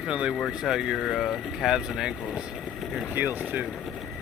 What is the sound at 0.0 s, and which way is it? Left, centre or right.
Speech, centre.